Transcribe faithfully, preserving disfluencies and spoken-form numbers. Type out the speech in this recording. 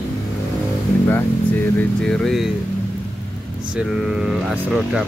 Ini Mbah, ciri-ciri sil as roda.